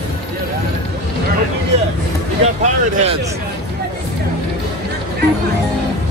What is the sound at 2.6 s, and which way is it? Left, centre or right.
Speech, right.